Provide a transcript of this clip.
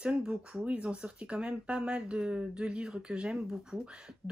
Beaucoup. Ils ont sorti quand même pas mal de livres que j'aime beaucoup.